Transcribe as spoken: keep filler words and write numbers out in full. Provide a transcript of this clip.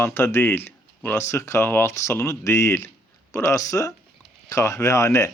Lokanta değil. Burası kahvaltı salonu değil. Burası kahvehane.